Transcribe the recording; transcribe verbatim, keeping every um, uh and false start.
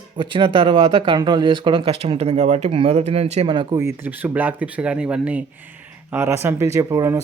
వచ్చిన తర్వాత కంట్రోల్ చేసుకోవడం కష్టం ఉంటుంది. కాబట్టి మొదటి నుంచి మనకు ఈ thrips, black thrips కానీ ఇవన్నీ ఆ రసం పీల్చే పురుగులను.